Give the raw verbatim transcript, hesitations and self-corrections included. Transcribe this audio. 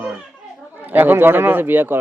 এখন ঘটনা বিয়ে করা।